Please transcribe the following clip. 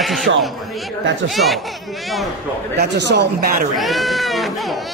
That's assault. That's assault. That's assault and battery.